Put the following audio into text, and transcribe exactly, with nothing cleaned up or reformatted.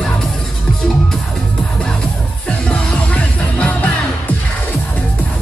怎么好看怎么办？